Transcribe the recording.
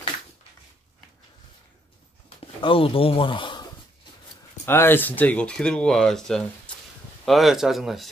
아우, 너무 많아. 아이, 진짜 이거 어떻게 들고 가, 진짜. 아이, 짜증나, 진짜.